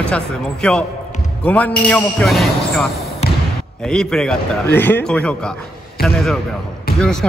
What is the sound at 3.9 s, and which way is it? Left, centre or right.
Speech, centre.